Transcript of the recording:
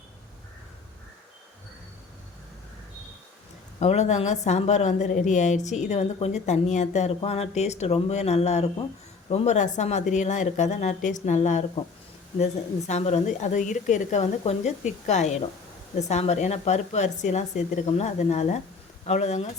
அவ்வளோதாங்க, சாம்பார் வந்து ரெடி ஆயிடுச்சு. இது வந்து கொஞ்சம் தண்ணியாக தான் இருக்கும். ஆனால் டேஸ்ட்டு ரொம்பவே நல்லாயிருக்கும். ரொம்ப ரசம் மாதிரியெல்லாம் இருக்காது, ஆனால் டேஸ்ட் நல்லாயிருக்கும். இந்த சாம்பார் வந்து அது இருக்க இருக்க வந்து கொஞ்சம் திக்காகிடும் இந்த சாம்பார். ஏன்னா பருப்பு அரிசியெல்லாம் சேர்த்துருக்கோம்ல, அதனால். அவ்வளோதாங்க.